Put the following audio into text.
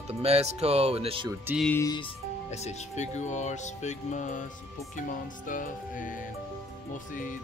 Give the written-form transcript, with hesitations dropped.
The Mezco, Initial D's, SH Figuarts, Figmas, Pokemon stuff, and mostly